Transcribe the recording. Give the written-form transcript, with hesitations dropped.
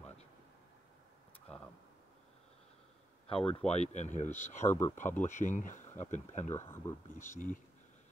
Much. Howard White and his Harbor Publishing up in Pender Harbor, BC.